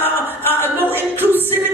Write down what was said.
No inclusivity.